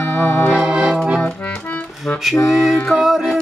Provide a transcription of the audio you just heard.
Și care